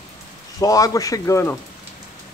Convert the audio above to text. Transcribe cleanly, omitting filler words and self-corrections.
Só água chegando, ó.